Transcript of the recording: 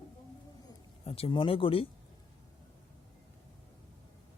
আচ্ছা, মনে করি।